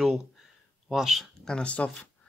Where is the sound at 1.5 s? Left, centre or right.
Left.